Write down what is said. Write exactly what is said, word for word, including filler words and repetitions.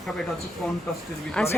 এটা হচ্ছে কন্ট্রাস্টের ভিতরে। আচ্ছা।